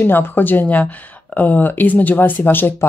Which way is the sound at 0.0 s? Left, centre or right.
Left.